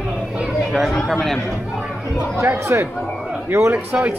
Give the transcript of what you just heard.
Dragon coming in. Jackson, you all excited?